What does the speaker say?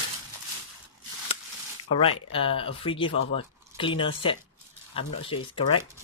Alright, a free gift of a cleaner set. I'm not sure it's correct.